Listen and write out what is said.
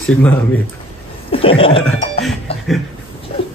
Si Mami.